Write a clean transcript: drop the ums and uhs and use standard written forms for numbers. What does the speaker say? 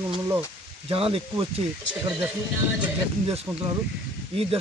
జనాలు ఎక్కువ వచ్చి ఇక్కడ దర్శనం చేసుకుంటున్నారు. ఈ.